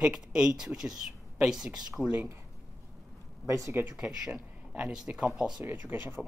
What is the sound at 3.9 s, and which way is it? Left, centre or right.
Speech, centre.